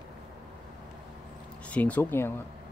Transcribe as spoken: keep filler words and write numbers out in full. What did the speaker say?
Xuyên suốt nhau á.